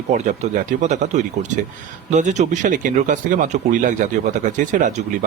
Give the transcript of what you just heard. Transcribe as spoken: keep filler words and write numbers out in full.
পর্যাপ্ত জাতীয় পতাকা তৈরি করছে। দু হাজার চব্বিশ সালে কেন্দ্রের কাছ থেকে মাত্র কুড়ি লাখ জাতীয় পতাকা চেয়েছে রাজ্যগুলি।